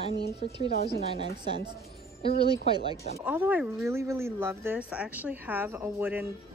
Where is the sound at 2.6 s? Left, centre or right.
Centre.